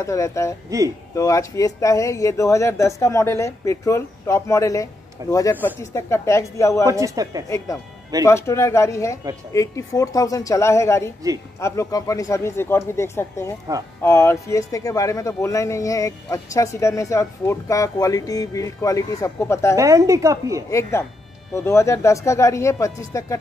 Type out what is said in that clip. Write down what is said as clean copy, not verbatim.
तो रहता है। जी। तो आज फिएस्टा है, ये 2010 का मॉडल है, petrol top model है, 2025 तक का टैक्स दिया हुआ है। 25 तक टैक्स। एकदम। फर्स्ट ओनर गाड़ी है। अच्छा। 84,000 चला है गाड़ी। जी। आप लोग company service record भी देख सकते हैं। हाँ। और फिएस्टा के बारे में तो बोलना ही नहीं है, एक अच्छा सीडन में से, और फोर्ड का quality, build quality सबको पता है, ब्रांड ही काफी है एकदम। तो 2010 का गाड़ी है, 25 तक का।